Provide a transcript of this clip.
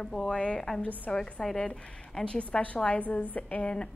Boy. I'm just so excited. And she specializes in